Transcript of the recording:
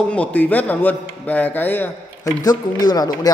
Không một tì vết nào luôn về cái hình thức cũng như là độ đẹp.